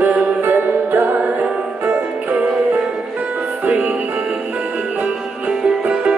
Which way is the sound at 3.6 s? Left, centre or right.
Right.